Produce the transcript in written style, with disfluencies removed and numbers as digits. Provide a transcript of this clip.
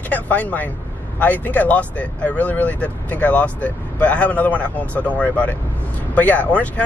Can't find mine. I think I lost it. I really, really did think I lost it. But I have another one at home, so don't worry about it. But yeah, Orange County.